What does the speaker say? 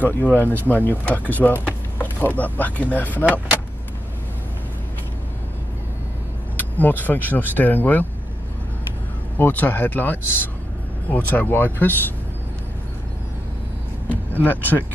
Got your owner's manual pack as well. Let's pop that back in there for now. Multifunctional steering wheel, auto headlights, auto wipers, electric.